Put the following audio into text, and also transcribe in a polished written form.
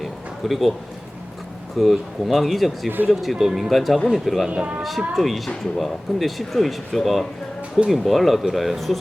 그리고 그 공항 이적지, 후적지도 민간 자본이 들어간다는 거예요. 10조, 20조가. 근데 10조, 20조가 거기 뭐 하려고 들어요?